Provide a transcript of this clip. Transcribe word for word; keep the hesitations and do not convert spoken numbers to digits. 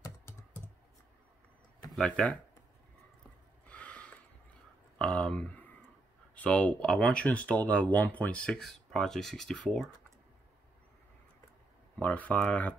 Like that. Um, so I want you to install the one point six Project sixty-four. Modify, I have